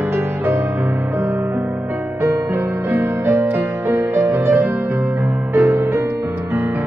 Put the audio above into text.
(no speech)